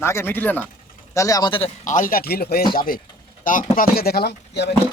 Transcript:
আগে মিটলে না, তাহলে আমাদের আলটা ঢিল হয়ে যাবে। তা আপনাদেরকে দেখালাম কীভাবে।